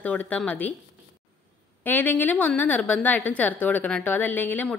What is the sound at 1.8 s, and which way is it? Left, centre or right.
A woman's voice, left.